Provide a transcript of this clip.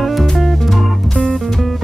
(no speech)